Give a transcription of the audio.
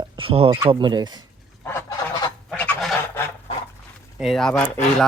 সহ সব মরে গেছে। এই আবার এই।